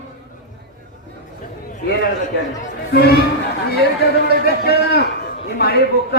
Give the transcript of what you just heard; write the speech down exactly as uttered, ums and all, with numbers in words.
ಏನ್ ಹೇಳ್ಬೇಕು ಹೇಳಿ? ನೀ ಏನ್ ಕೆಲಸ ಮಾಡೈತೆ ಕೇಳ. ನಿಮ್ಮ ಹಳಿ ಬುಕ್ಕ.